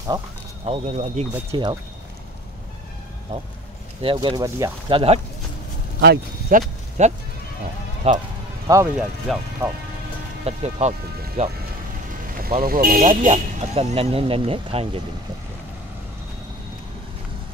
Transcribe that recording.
आओ आओ गरवादी के बच्चे आओ आओ, ये गरवदिया चल हट, आई चल चल, हाँ खाओ खाओ भैया जाओ खाओ, सबके खाओ तुम लोग जाओ। अब बड़ों को भगा दिया, अब सब नन्हे नन्हे खाएंगे बिन करके।